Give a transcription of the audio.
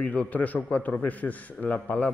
Oído tres o cuatro veces la palabra.